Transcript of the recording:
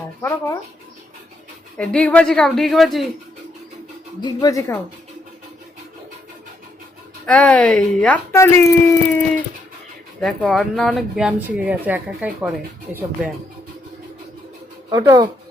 করো করো। এই ডিগবাজি খাও, ডিগবাজি, ডিগবাজি খাও। এই হাততালি। দেখো অন্য অনেক ব্যায়াম শিখে গেছে, একা একাই করে এসব ব্যায়াম। ওটো।